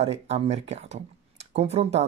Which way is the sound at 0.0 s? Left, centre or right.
Right.